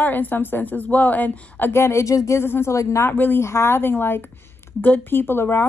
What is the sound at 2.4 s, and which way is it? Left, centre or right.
Speech, left.